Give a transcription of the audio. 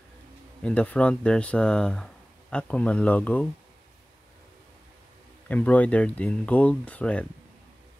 In the front there's a Aquaman logo embroidered in gold thread.